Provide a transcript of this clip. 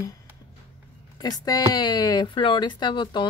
Este flor, este botón.